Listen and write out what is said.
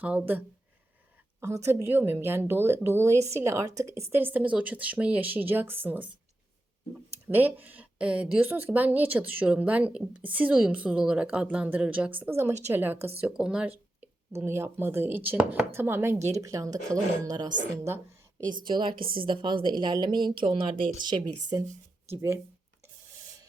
Kaldı. Anlatabiliyor muyum? Yani dolayısıyla artık ister istemez o çatışmayı yaşayacaksınız. Ve diyorsunuz ki ben niye çatışıyorum? Siz uyumsuz olarak adlandırılacaksınız ama hiç alakası yok. Onlar bunu yapmadığı için tamamen geri planda kalan onlar aslında. Ve istiyorlar ki siz de fazla ilerlemeyin ki onlar da yetişebilsin gibi.